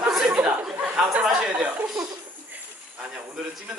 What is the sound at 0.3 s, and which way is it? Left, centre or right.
Chuckle, right.